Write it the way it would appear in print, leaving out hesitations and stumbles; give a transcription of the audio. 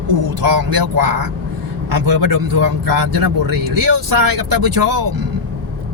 อู่ทองเลี้ยวขวา อำเภอพนมทวงกาญจนบุรีเลี้ยวซ้ายครับท่านผู้ชม